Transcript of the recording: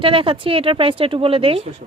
এটা দেখাচ্ছি, এটার প্রাইসটা একটু বলে দেই।